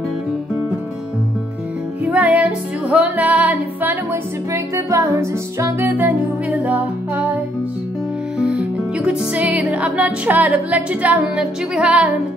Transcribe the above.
Here I am still holding on, you're finding ways to break the bonds. It's stronger than you realize. And you could say that I've not tried, I've let you down, left you behind. But